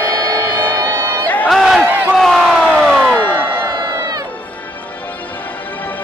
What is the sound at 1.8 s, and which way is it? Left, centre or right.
Crowd, right.